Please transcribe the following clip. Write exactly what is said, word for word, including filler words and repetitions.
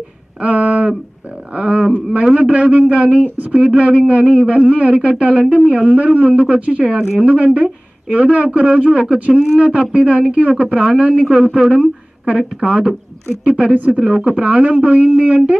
Minor driving కానీ speed driving కానీ ఇవన్నీ అరికట్టాలంటే మీ అందరూ ముందుకొచ్చి చేయాలి. ఎందుకంటే ఏదో ఒక రోజు ఒక చిన్న తప్పిదానికి ఒక ప్రాణాన్ని కోల్పోవడం కరెక్ట్ కాదు. ఎట్టి పరిస్థితుల్లో ఒక ప్రాణం పోయింది అంటే.